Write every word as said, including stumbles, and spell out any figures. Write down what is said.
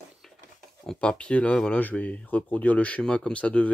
en papier là, voilà, je vais reproduire le schéma comme ça devait.